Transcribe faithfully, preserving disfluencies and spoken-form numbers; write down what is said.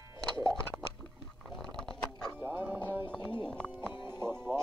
I got an idea.